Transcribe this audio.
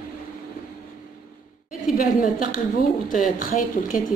بعد ما تقلبوا وتخيطوا الكتف.